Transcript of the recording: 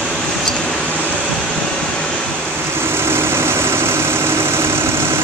(no speech)